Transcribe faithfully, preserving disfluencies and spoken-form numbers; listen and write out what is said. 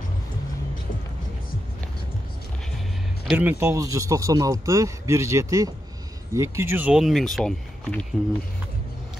Бир миң тогуз жүз токсон алты, бир жети, эки жүз он миң сом.